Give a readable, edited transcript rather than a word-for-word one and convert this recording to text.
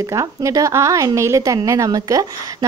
എന്നിട്ട് ആ എണ്ണയിൽ തന്നെ നമുക്ക്